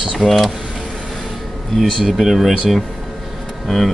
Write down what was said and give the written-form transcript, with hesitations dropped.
As well, he uses a bit of resin and